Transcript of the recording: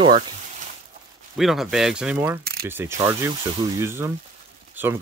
York, we don't have bags anymore because they charge you, so who uses them? So I'm